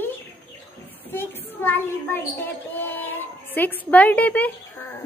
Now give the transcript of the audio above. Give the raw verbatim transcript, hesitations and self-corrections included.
Six वाली birthday पे। Six birthday पे? हाँ।